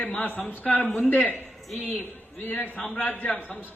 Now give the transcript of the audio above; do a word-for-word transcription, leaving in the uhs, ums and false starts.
మా సంస్కారం ముందే ఈ విజయనగర సామ్రాజ్య సంస్కారం.